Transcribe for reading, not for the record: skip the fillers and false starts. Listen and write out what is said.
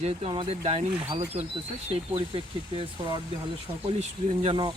যেহেতু আমাদের ডাইনিং ভালো চলতেছে, সেই পরিপ্রেক্ষিতে সোহরাওয়ার্দী হলের সকল স্টুডেন্ট যেন